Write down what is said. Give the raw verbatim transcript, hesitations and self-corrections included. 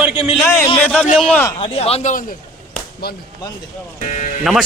नहीं, मैं सब लेऊंगा. बांध बांध बांध. नमस्कार.